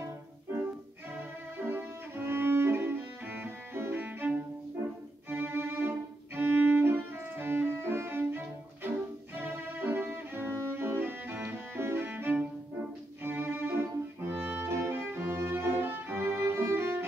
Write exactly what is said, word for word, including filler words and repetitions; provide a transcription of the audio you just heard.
(no speech)